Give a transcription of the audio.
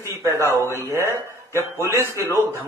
पैदा हो गई है कि पुलिस के लोग।